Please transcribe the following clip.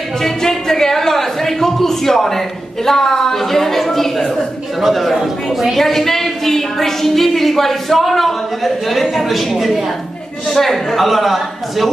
C'è gente che allora, siamo in conclusione, gli alimenti imprescindibili quali sono? Gli alimenti imprescindibili. Allora, se